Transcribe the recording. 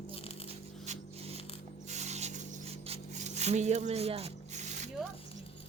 มีเยอะไหมย่า เยอะ